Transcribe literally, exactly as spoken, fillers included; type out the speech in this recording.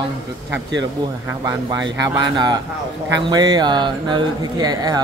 ឆាប់ជារបួសហៅបានវាយហៅបានខាងមេនៅ K K I S។